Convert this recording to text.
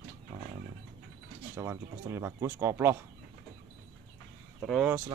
Nah, ini. Jawan posturnya bagus, koploh. Terus.